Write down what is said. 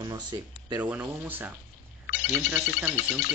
No sé. Pero bueno, vamos a... Mientras esta misión que